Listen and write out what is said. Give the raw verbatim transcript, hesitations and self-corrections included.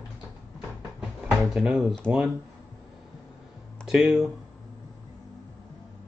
Power to nose. One, two,